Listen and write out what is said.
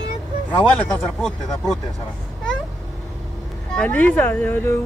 راواله تا سره پروت دی، دا پروت دی سره. علیزه.